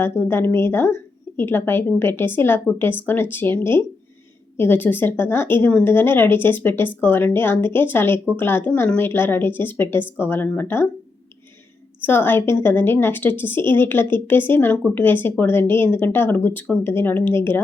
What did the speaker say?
దాని మీద ఇట్లా పైపింగ్ పెట్టేసి ఇలా కుట్టేసుకొని వచ్చేయండి. ఇగో చూసారు కదా, ఇది ముందుగానే రెడీ చేసి పెట్టేసుకోవాలండి. అందుకే చాలా ఎక్కువ క్లాత్ మనం ఇట్లా రెడీ చేసి పెట్టేసుకోవాలన్నమాట. సో అయిపోయింది కదండి. నెక్స్ట్ వచ్చేసి ఇది ఇట్లా తిప్పేసి మనం కుట్టు వేసేయకూడదండి, ఎందుకంటే అక్కడ గుచ్చుకుంటుంది నడుము దగ్గర.